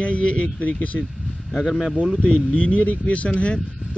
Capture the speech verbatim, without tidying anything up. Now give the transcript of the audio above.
है, ये एक तरीके से अगर मैं बोलूँ तो ये लीनियर इक्वेशन है।